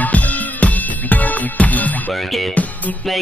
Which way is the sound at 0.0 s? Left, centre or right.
Left.